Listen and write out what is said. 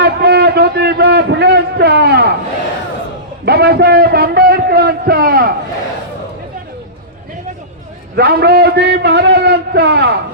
महात्मा ज्योतिबा फुलेंचा, बाबासाहेब आंबेडकरांचा, रामरावजी महाराजांचा.